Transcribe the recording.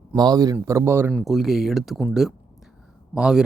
மாவீரன் பிரபாகரன் கொள்கையை எடுத்துக்கொண்டு மாவீரன்.